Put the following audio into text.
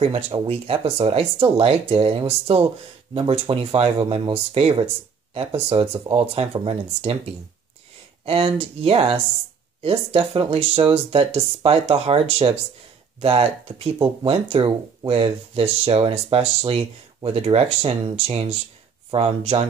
Pretty much a weak episode, I still liked it, and it was still number 25 of my most favorites episodes of all time from Ren and Stimpy. And yes, this definitely shows that despite the hardships that the people went through with this show, and especially with the direction change from John